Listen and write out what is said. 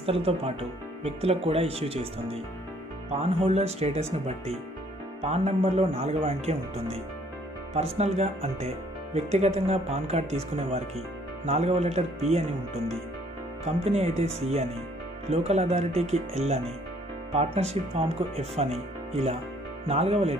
సంస్థలతో పాటు వ్యక్తులకు కూడా ఇష్యూ చేస్తుంది. పాన్ హోల్డర్ స్టేటస్ను బట్టి పాన్ నెంబర్లో నాలుగవ అంకె ఉంటుంది. పర్సనల్గా అంటే వ్యక్తిగతంగా పాన్ కార్డ్ తీసుకునే వారికి నాలుగవ లెటర్ పి అని ఉంటుంది. కంపెనీ అయితే సి అని, లోకల్ అథారిటీకి ఎల్ అని, పార్ట్నర్షిప్ ఫామ్కు ఎఫ్ అని, ఇలా నాలుగవ లెటర్.